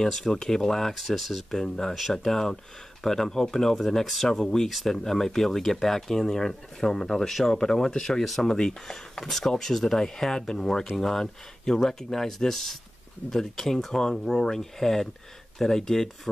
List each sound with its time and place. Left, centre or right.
0.3 s speech: centre
4.3 s speech: centre
8.2 s speech: centre